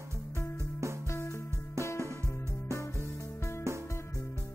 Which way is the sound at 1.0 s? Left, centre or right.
Left.